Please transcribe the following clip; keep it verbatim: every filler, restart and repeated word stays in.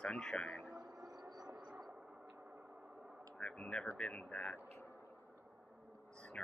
Sunshine. I've never been that snarky.